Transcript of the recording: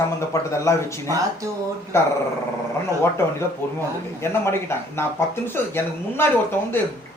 சம்மந்தப்பட்டதெல்லாம் வச்சுன்னு பார்த்து ஓட்டு. டர்ன்னு ஓட்ட வண்டியில பொறுமையாக வந்துருக்கு. என்ன மடக்கிட்டாங்க. நான் 10 நிமிஷம் எனக்கு முன்னாடி ஒருத்தன் வந்து.